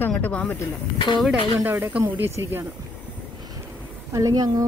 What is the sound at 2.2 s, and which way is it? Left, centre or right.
Speech, right.